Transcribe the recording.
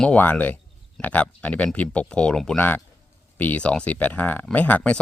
เมื่อวานเลยนะครับ อันนี้เป็นพิมพ์ปกโพหลวงปู่นาค ปี 2485 ไม่หักไม่